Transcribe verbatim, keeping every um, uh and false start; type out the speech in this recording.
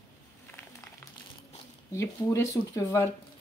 ये पूरे सूट पे वर्क।